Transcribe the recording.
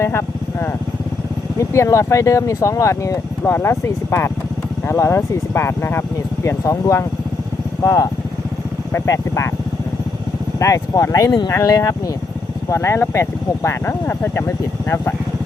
เลยครับ นี่เปลี่ยนหลอดไฟเดิมนี่สองหลอดนี่หลอดละ40 บาทนะหลอดละ40 บาทนะครับนี่เปลี่ยนสองดวง ก็ ไป80 บาท ได้สปอตไลท์หนึ่งอันเลยครับนี่สปอตไลท์ละ86 บาทนะครับถ้าจำไม่ผิดนะ